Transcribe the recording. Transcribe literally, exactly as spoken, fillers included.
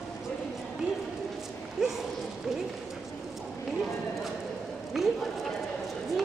Viis, viis, viis, viis, viis.